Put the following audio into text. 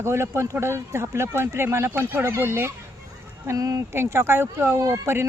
रागवलं पण, थोडं झापलं पण, प्रेमानं पण थोडं बोलले, पण त्यांच्यावर काय परिणाम.